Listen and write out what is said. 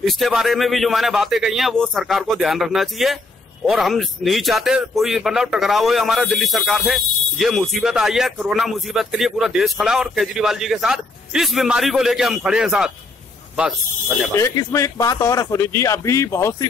इसके बारे में भी जो मैंने बातें कही हैं वो सरकार को ध्यान रखना चाहिए। और हम नहीं चाहते कोई मतलब टकराव हो हमारा दिल्ली सरकार से। ये मुसीबत आई है, कोरोना मुसीबत के लिए पूरा देश खड़ा है और केजरीवाल जी के साथ इस बीमारी को लेके हम खड़े हैं साथ। बस, धन्यवाद। एक इसमें एक बात और है सोनी जी, अभी बहुत सी।